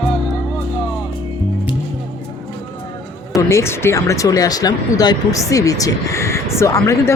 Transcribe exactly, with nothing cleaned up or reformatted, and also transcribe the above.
তো next day আমরা চলে আসলাম উদয়পুর সি বিচে। সো আমরা কিন্তু।